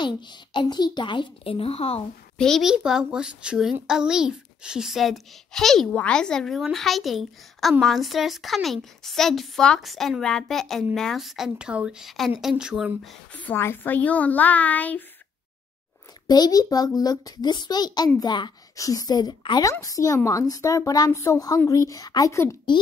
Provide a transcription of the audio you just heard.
And he dived in a hole. Baby Bug was chewing a leaf. She said, "Hey, why is everyone hiding? A monster is coming," said Fox and Rabbit and Mouse and Toad and Inchworm. "Fly for your life." Baby Bug looked this way and that. She said, "I don't see a monster, but I'm so hungry I could eat.